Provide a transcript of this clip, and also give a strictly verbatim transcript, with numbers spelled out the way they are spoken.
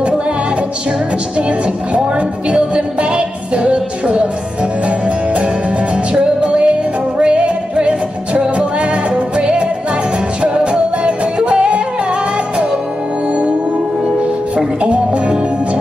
At a church dance in cornfields and backs of trucks. Trouble in a red dress, trouble at a red light, trouble everywhere I go. From Abilene to